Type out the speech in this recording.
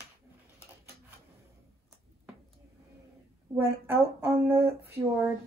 When out on the fjord,